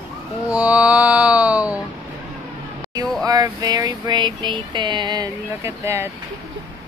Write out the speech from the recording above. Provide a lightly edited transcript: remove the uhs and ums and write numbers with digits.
Wow. You are very brave, Nathan. Look at that.